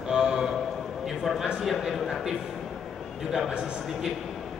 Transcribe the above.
Informasi yang edukatif juga masih sedikit.